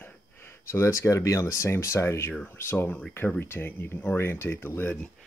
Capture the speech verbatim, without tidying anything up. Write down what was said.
So that's gotta be on the same side as your solvent recovery tank. You can orientate the lid.